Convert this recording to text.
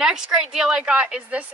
Next great deal I got is this